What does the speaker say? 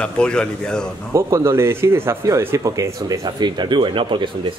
Apoyo aliviador, ¿no? Vos cuando le decís desafío, decís porque es un desafío interclubes, no porque es un desafío.